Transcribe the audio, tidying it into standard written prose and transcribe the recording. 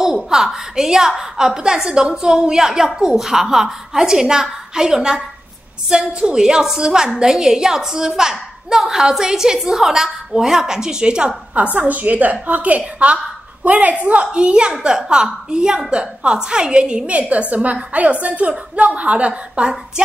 物哈，也要不但是农作物要顾好哈，而且呢，还有呢，牲畜也要吃饭，人也要吃饭。弄好这一切之后呢，我还要赶去学校啊上学的。OK，好，回来之后一样的哈，一样的哈，菜园里面的什么，还有牲畜弄好了，把家。